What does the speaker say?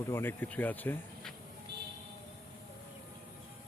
অনেক কিছু আছে।